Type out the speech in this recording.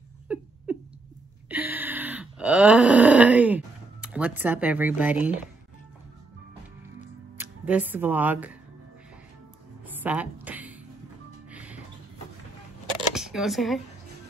Ay. What's up, everybody? This vlog sucked. You want to say hi?